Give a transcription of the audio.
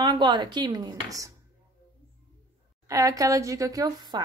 Agora aqui, meninas, é aquela dica que eu faço.